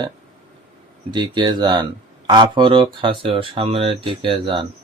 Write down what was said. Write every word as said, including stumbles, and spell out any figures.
দিকে যান। 앞으로 가세요, সামনের দিকে যান।